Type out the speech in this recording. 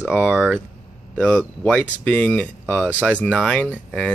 Are the whites being size 9 and